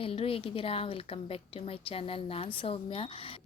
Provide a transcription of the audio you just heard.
ಎಲ್ಲರೂ ಹೇಗಿದ್ದೀರಾ? Welcome back to my channel. ನಾನು ಸೌಮ್ಯ.